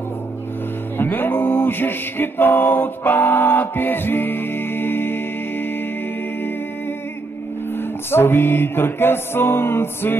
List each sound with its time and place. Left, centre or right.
0.9 s music: left
7.7 s music: left